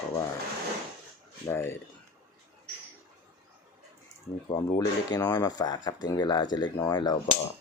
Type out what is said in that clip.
เพราะว่า ได้ มีความรู้เล็กๆน้อยๆมาฝากครับ ถึงเวลาจะเล็กน้อยเราก็